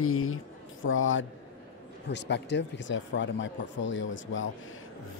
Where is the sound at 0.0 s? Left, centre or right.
Left.